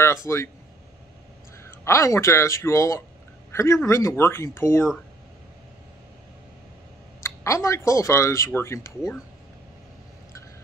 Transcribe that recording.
Athlete. I want to ask you all, have you ever been the working poor? I might qualify as working poor.